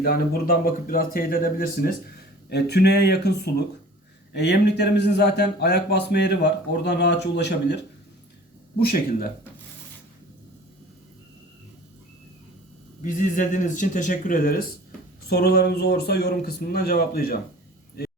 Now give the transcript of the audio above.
Yani buradan bakıp biraz teyit edebilirsiniz. Tüneye yakın suluk. Yemliklerimizin zaten ayak basma yeri var. Oradan rahatça ulaşabilir. Bu şekilde. Bizi izlediğiniz için teşekkür ederiz. Sorularınız olursa yorum kısmından cevaplayacağım.